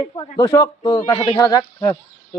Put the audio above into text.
দর্শক, তো তার সাথে খেলা যাক। হ্যাঁ।